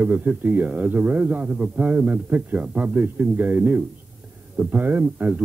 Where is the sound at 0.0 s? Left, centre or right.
Right.